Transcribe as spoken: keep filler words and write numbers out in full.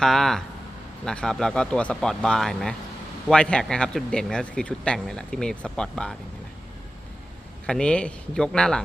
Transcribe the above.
คา นะครับ แล้วก็ตัว sport bar เห็นไหม Wildtrak นะครับ จุดเด่นก็คือชุดแต่งนี่แหละที่มี sport bar อย่างเงี้ยนะ คันนี้ยกหน้าหลัง